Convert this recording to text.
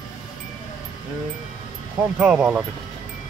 Kontağa bağladık.